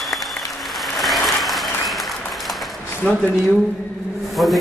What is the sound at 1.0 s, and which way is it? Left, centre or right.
Applause, centre.